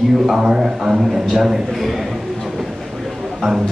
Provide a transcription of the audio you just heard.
You are unangelic.